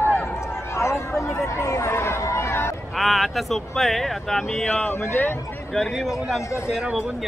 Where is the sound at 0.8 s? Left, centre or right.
Left.